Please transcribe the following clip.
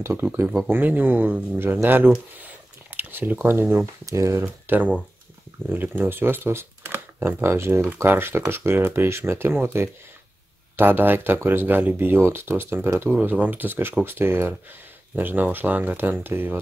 Tokių kaip vakuuminių, žarnelių, silikoninių ir termo lipnios juostos. Ten, pavyzdžiui, jeigu karšta kažkur yra prie išmetimo, tai tą daiktą, kuris gali bijot tos temperatūros, vamzdis kažkoks tai ar, nežinau, šlanga ten, tai va.